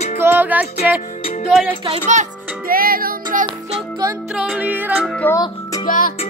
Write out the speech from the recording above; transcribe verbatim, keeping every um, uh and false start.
Кога ќе дојде кај вас, Дедо Мраз го контролирам кога.